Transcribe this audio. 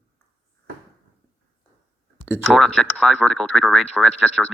Four unchecked. Five vertical trigger range for edge gestures.